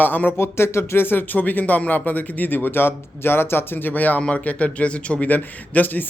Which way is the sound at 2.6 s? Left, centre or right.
Left.